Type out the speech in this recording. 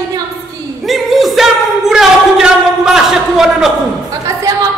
Hamsikii. Nimuze mungureho kugira ngo mubashe kubona no kumva. Akasema.